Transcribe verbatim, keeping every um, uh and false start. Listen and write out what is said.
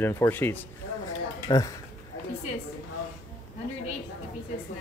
And four sheets. Pieces. one hundred eight pieces na.